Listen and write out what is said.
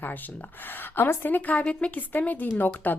Karşında. Ama seni kaybetmek istemediği noktada.